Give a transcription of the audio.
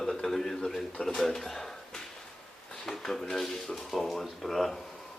Телевізор, інтернет. Всі кабеля від ОСБ.